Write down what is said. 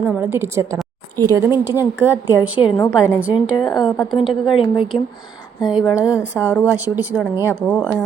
നമ്മൾ തിരിച്ചെത്തണം. 20 മിനിറ്റ് ഞങ്ങൾക്ക് അത്യാവശ്യമായിരുന്നു. 15 മിനിറ്റ് 10 മിനിറ്റൊക്കെ കഴിയുമ്പോഴേക്കും ഇവൾ സാറ് വാശി പിടിച്ച് തുടങ്ങി. അപ്പോൾ.